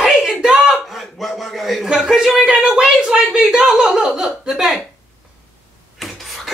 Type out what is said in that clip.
Hating, dog. Why I gotta hate on you? Cause you ain't got no waves like me, dog. Look, look, look. The back. Get the fuck